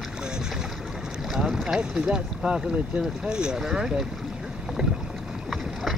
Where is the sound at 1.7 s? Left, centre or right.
Centre.